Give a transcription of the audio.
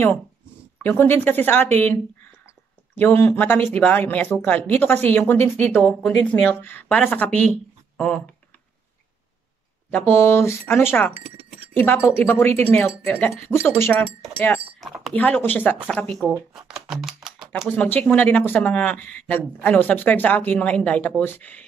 Nyo. Yung condense kasi sa atin, yung matamis, di ba? Yung may asukal. Dito kasi, yung condense dito, condensed milk, para sa kape. Oh. Tapos, ano siya? Evaporated milk. Gusto ko siya. Kaya, ihalo ko siya sa kape ko. Tapos, mag-check muna din ako sa mga subscribe sa akin, mga inday. Tapos,